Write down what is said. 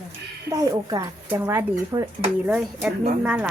ได้โอกาสจังหวะดีพอดีเลยแอดมินมาหลาย